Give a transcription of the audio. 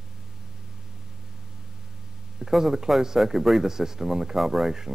Because of the closed circuit breather system on the carburation,